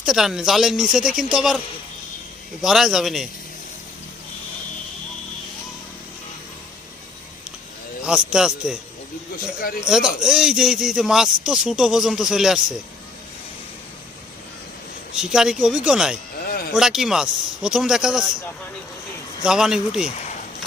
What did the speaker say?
টান, জালের নিচেতে কিন্তু আবার বাড়ায় যাবে না। আস্তে আস্তে। এই যে মাছ তো ছোটো পর্যন্ত চলে আসছে। শিকারি কি অভিজ্ঞ নাই? ওটা কি মাছ প্রথম দেখা যাচ্ছে? জাপানি পুঁটি।